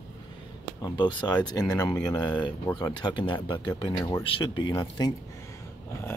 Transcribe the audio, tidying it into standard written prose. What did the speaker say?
On both sides, and then I'm gonna work on tucking that back up in there where it should be. And I think